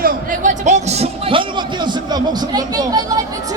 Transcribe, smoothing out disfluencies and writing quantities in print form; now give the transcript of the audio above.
And I went to 목숨 걸고 뛰었습니다. 목숨 걸고. And I gave my life into